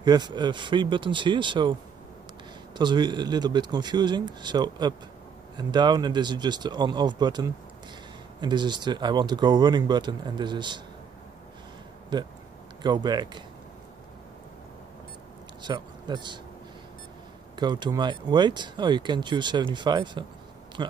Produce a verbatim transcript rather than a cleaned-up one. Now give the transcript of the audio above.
You have uh, three buttons here, so it was a little bit confusing. So up and down, and this is just the on-off button, and this is the I want to go running button, and this is the go back. So let's go to my weight. Oh, you can choose seventy-five. Uh,